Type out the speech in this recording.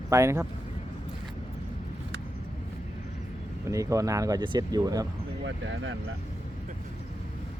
ไปนะครับ วันนี้ก็นานกว่าจะเซ็ตอยู่นะครับ นึกว่าจะนั่นละ